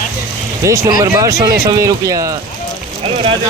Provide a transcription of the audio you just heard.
20 number 1226 રૂપિયા.